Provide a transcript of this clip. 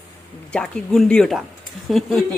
জাকি গুন্ডি ওটা।